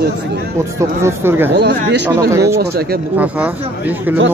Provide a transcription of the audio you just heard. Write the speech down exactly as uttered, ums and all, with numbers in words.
O'ttiz to'qqiz o'ttiz to'rtga. Bolasi besh kunlik novvoschi aka bu. Ha ha, besh kunlik.